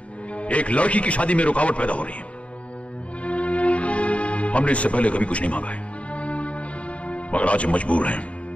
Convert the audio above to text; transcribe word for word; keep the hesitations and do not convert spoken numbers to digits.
एक लड़की की शादी में रुकावट पैदा हो रही है। हमने इससे पहले कभी कुछ नहीं मांगा है, मगर आज हम मजबूर हैं।